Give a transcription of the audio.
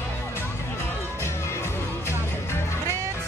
Brit.